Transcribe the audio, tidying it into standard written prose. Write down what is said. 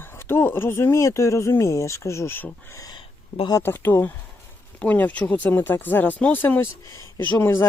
Хто розуміє, той розуміє. Я ж кажу, що багато хто поняв, чого це ми так зараз носимось і що ми зараз.